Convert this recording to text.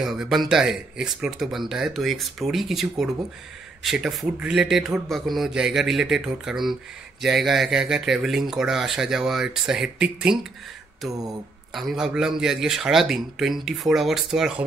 হবে, বানতা হ্যায়, এক্সপ্লোর তো বানতা হ্যায়। তো এক্সপ্লোরই কিছু করব, সেটা ফুড রিলেটেড হোক বা কোনো জায়গা রিলেটেড হোক, কারণ জায়গা একা একা ট্রাভেলিং করা, আসা যাওয়া, it's a hectic thing. তো আমি ভাবলাম যে আজকে সারাদিন 24 আওয়ার্স তো আর হবে।